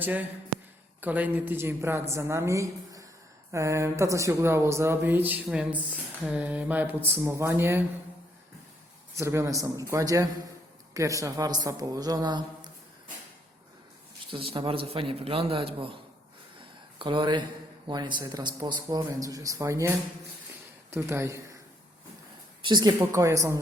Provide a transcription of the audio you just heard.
Kolejny tydzień prac za nami. To, co się udało zrobić, więc małe podsumowanie. Zrobione są już gładzie. Pierwsza warstwa położona. Już to zaczyna bardzo fajnie wyglądać, bo kolory ładnie sobie teraz poschło, więc już jest fajnie. Tutaj wszystkie pokoje są.